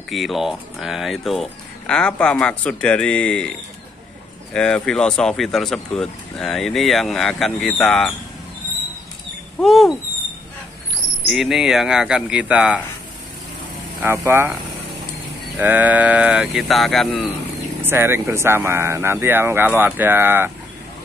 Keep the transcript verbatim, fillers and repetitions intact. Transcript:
Kilo. Nah, itu apa maksud dari eh, filosofi tersebut? Nah, ini yang akan kita uh, ini yang akan kita apa eh, kita akan sharing bersama. Nanti kalau ada.